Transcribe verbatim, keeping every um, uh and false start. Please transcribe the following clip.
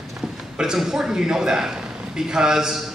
But it's important you know that because